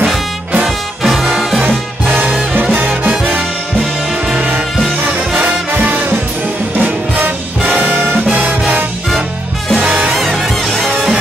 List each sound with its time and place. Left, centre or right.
0.7 s music: centre
3.1 s music: right
5.8 s music: right
7.2 s music: right
9.8 s music: right
10.1 s music: centre